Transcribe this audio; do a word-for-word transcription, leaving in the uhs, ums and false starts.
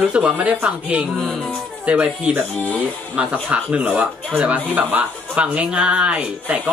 รู้สึกว่าไม่ได้ฟังเพลง เจ วาย พี แบบนี้มาสักพักหนึ่งแล้วอะเข้าใจว่าที่แบบว่าฟังง่ายๆ แต่ก็